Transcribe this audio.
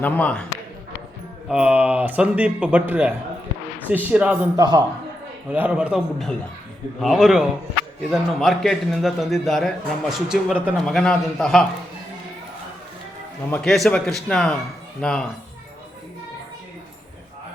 ನಮ್ಮ ಸಂದೀಪ್ ಭಟ್ರ ಶಿಷ್ಯರಾದಂತಹ ಅವ್ರು ಯಾರು ಬರ್ತಾ ಬಿಟ್ಟಲ್ಲ, ಅವರು ಇದನ್ನು ಮಾರ್ಕೆಟಿನಿಂದ ತಂದಿದ್ದಾರೆ. ನಮ್ಮ ಶುಚಿವ್ರತನ ಮಗನಾದಂತಹ ನಮ್ಮ ಕೇಶವ ಕೃಷ್ಣನ.